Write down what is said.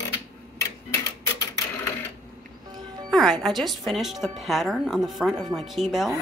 All right, I just finished the pattern on the front of my Keybell.